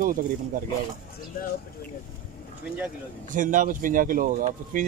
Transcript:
तकरीबन कर गया होगा? 55 किलो। जिंदा 55 किलो होगा। 55।